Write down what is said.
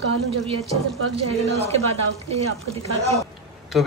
पका लूँ, जब ये अच्छे से पक जाएगा ना उसके बाद आपको दिखाती हूँ। तो।